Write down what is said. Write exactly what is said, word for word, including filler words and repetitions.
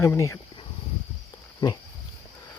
ให้มานี่ครับ นี่